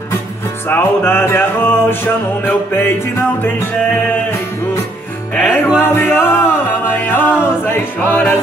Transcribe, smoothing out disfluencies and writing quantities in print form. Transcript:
Saudade é rocha no meu peito e não tem jeito. Pego a viola manhosa e chora.